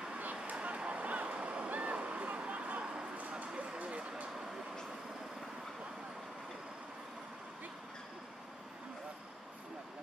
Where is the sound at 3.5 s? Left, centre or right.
Right.